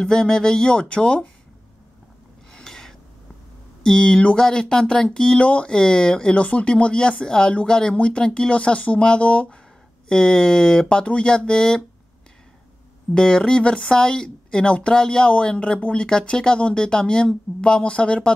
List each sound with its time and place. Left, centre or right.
0.0 s speech: centre
2.5 s filing: centre
3.8 s speech: centre
10.0 s speech: centre
13.1 s speech: centre